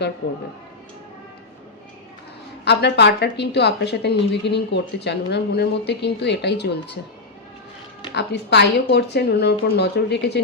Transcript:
করবে। আপনার পার্টনার কিন্তু আপনার সাথে নিউ বিগিনিং করতে চান, ওনার মনের মধ্যে কিন্তু এটাই চলছে। আপনি স্পাইও করছেন, ওনার উপর নজর রেখেছেন।